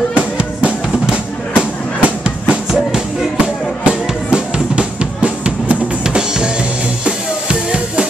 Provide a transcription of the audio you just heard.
Taking care of business.